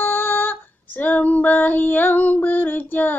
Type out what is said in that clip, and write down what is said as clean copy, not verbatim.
Sembahyang berjamaah.